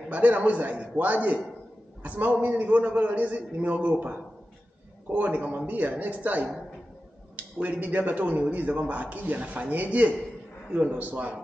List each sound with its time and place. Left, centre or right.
0.1 s a man's voice: right
7.6 s a man's voice: right